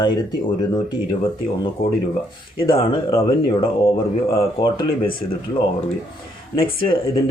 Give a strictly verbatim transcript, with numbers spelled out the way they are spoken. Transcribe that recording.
ആയിരത്തി ഒരുന്നൂറ്റി ഇരുപത്തി ഒന്ന് കോടി രൂപ. ഇതാണ് റവന്യൂയുടെ overview, quarterly base ചെയ്തിട്ടുള്ള ഓവർവ്യൂ. നെക്സ്റ്റ് ഇതിന്റെ.